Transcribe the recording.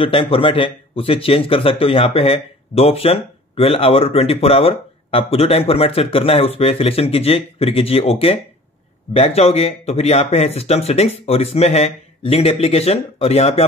जो time format है उसे चेंज कर सकते हो। यहाँ पे है दो ऑप्शन, 12 our और 24 आवर। आपको जो time format set करना है उस पर सिलेक्शन कीजिए, फिर कीजिए ओके। बैक जाओगे तो फिर यहाँ पे है सिस्टम सेटिंग्स और इसमें है लिंक्ड एप्लीकेशन और यहाँ पे।